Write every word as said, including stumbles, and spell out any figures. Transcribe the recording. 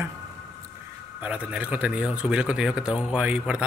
Para tener el contenido, subir el contenido que tengo ahí guardado.